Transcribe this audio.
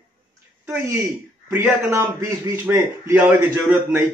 तो ये प्रिया का नाम बीच बीच में लियावे के जरूरत नहीं।